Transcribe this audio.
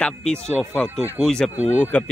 Pessoal, faltou coisa pouca.